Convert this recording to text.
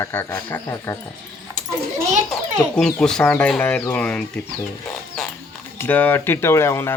का का का का का का तो कुंकू सांडायला रोहन तिथं टिटवळ्याहून.